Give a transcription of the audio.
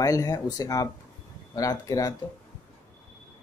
है उसे आप रात के रात।